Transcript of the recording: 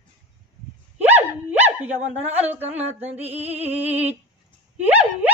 ఇక వందనాలు కన్నా తండ్రి.